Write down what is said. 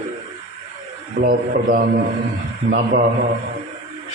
Block Pradhan Nabha.